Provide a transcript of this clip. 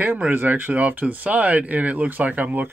Camera is actually off to the side and it looks like I'm looking